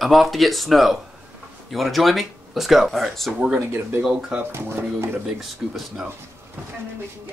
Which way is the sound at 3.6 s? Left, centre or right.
Right.